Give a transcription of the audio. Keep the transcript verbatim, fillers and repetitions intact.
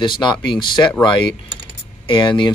This not being set right and the